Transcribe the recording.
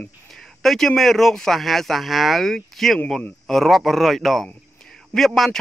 ទៅជាមេរោគសាហាវសាហាវជាងមុនរាប់រយដង។ វាបាន។